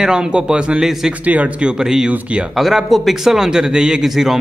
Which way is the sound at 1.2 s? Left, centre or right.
Right.